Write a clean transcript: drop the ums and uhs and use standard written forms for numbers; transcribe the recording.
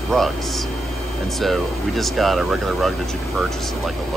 Rugs. And so we just got a regular rug that you can purchase at like a